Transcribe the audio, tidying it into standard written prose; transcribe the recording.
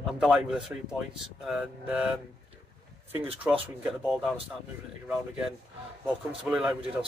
I'm delighted with the 3 points, and fingers crossed we can get the ball down and start moving it around again more comfortably like we did on